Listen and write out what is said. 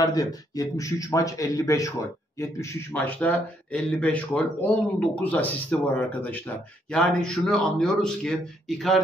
73 maç 55 gol. 73 maçta 55 gol, 19 asisti var arkadaşlar. Yani şunu anlıyoruz ki Icardi